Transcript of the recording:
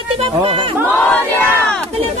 Morya.